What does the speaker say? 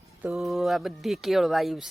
તો આ બધી કેળ વાયુ.